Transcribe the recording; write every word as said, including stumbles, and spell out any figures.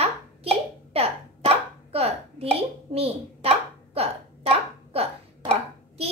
की ट तक धी मी तक तक।